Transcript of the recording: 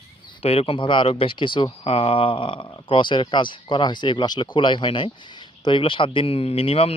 তো এরকমভাবে আরও বেশ কিছু ক্রসের কাজ করা হয়েছে, এগুলো আসলে খোলাই হয় নাই। তো এগুলো 7 দিন মিনিমাম।